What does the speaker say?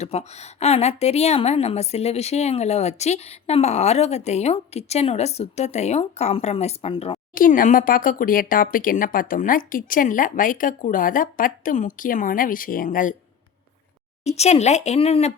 இருப்போம். ஆனால் தெரியாமல் நம்ம சில விஷயங்களை வச்சு நம்ம ஆரோக்கியத்தையும் கிச்சனோட சுத்தத்தையும் காம்ப்ரமைஸ் பண்ணுறோம். இன்னைக்கு நம்ம பார்க்கக்கூடிய டாபிக் என்ன பார்த்தோம்னா, கிச்சனில் வைக்கக்கூடாத 10 முக்கியமான விஷயங்கள். கிச்சனில் என்னென்ன